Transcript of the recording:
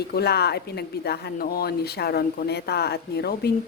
Pelikula ay pinagbidahan noon ni Sharon Cuneta at ni Robin.